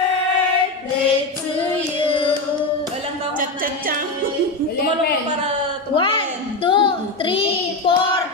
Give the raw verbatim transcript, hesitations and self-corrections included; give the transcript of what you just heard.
Birthday to you. Walang daw. Cha-cha-cha. Tumalong ka para One, two, three, four.